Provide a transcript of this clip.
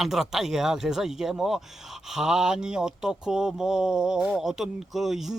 만들었다 이게야. 그래서 이게 뭐 한이 어떻고 뭐 어떤 그.